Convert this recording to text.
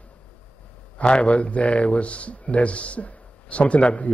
However, there's something that